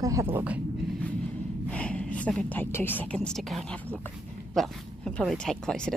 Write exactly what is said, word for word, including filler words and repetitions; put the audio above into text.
Go have a look. It's not going to take two seconds to go and have a look. Well, it'll probably take closer to